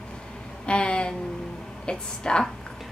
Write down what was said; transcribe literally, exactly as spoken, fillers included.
And it stuck.